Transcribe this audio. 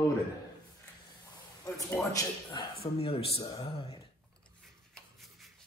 Loaded. Let's watch it from the other side.